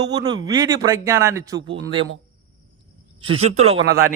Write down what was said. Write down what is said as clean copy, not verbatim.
వీడి ప్రజ్ఞానాన్ని చూపు ఉందేమో. సుషుప్తిలో ఉన్నదాన్ని.